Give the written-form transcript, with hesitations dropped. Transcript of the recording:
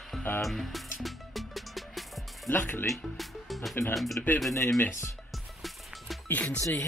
Luckily, nothing happened, but a bit of a near miss. You can see